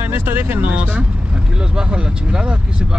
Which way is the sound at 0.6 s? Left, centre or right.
Right.